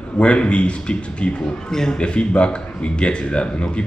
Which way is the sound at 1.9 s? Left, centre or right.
Left.